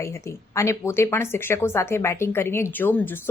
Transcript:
હતી અને પોતે પણ શિક્ષકો સાથે બેટિંગ કરીને જોમ જુસ્સો.